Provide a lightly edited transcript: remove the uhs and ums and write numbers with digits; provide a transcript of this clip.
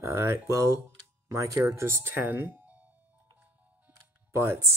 Alright, well, my character's 10, but